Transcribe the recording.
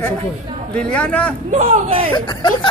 Liliana. No way.